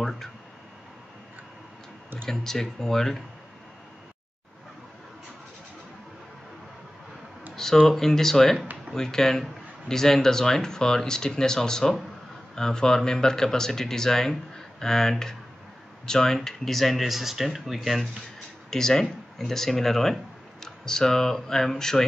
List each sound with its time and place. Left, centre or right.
2.2 s speech: centre
7.5 s speech: centre
18.7 s speech: centre